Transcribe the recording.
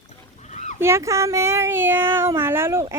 Here come Ariel มาแล้วลูก.